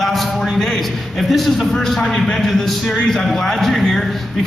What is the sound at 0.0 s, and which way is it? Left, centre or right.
A man's voice, centre.